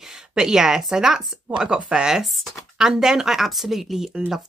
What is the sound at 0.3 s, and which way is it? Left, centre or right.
Speech, centre.